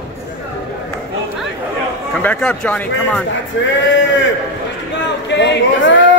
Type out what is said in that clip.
Come back up, Johnny. Come on. That's it.